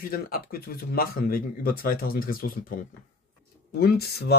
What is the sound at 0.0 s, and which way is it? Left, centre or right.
A man's voice, left.